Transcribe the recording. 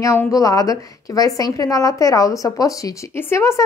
Ondulada que vai sempre na lateral do seu post-it. E se você